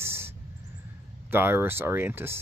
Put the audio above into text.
Dirus orientis.